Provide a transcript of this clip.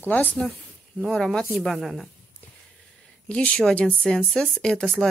Классно, но аромат не банана. Еще один Senses. Это